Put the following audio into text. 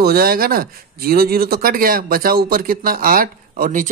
हो जाएगा ना, 0 0 तो कट गया, बचा ऊपर कितना 8 और नीचे।